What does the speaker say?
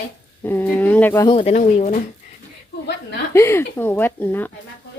อืมแล้วก็ฮู้แต่น้องวิวนะ ผู้วัดเนาะ ฮู้เบิดเนาะ ไปมา